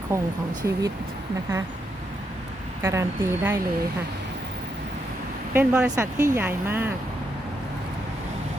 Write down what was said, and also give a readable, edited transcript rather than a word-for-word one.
คงของชีวิตนะคะ การันตีได้เลยค่ะ เป็นบริษัทที่ใหญ่มาก